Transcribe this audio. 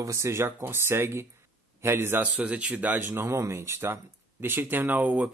Você já consegue realizar suas atividades normalmente, tá? Deixei terminar o